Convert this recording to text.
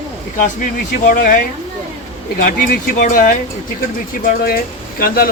हे काश्मीर मिरची पावडर आहे, हे घाटी मिरची पावडर आहे, हे तिखट मिरची पावडर आहे, कांदा.